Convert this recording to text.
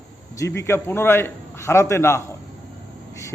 জীবিকা পুনরায় হারাতে না হয়।